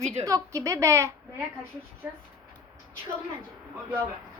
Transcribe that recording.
TikTok gibi B. Beyler karşıya çıkacağız. Çıkalım bence. Yok.